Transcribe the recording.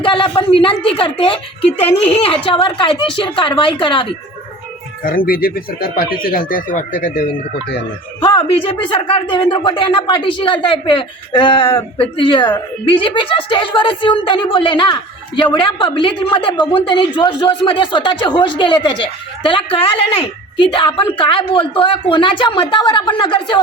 पण विनंती करते की त्यांनीही ह्याच्यावर कायदेशीर कारवाई करावी. कारण बीजेपी सरकार पाठीशी घालते असं वाटतं का देवेंद्र कोठे यांना? हो, बीजेपी सरकार देवेंद्र कोठे यांना पाठीशी घालताय. बीजेपीच्या स्टेजवरच येऊन त्यांनी बोलले ना, एवढ्या पब्लिकमध्ये बघून त्यांनी जोश जोशमध्ये स्वतःचे होश गेले त्याचे. त्याला कळालं नाही की ते आपण काय बोलतोय, कोणाच्या मतावर आपण नगरसेवक.